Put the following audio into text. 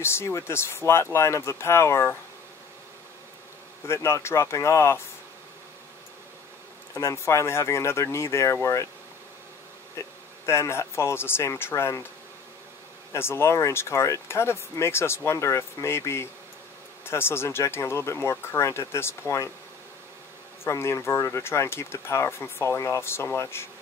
You see with this flat line of the power, with it not dropping off, and then finally having another knee there where it then follows the same trend as the long-range car, it kind of makes us wonder if maybe Tesla's injecting a little bit more current at this point from the inverter to try and keep the power from falling off so much.